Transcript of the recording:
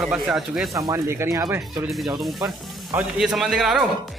बस से आ चुके हैं सामान लेकर यहाँ पे। चलो जल्दी जाओ तुम ऊपर। और ये सामान लेकर आ रहे हो?